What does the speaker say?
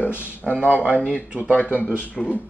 Yes, and now I need to tighten the screw.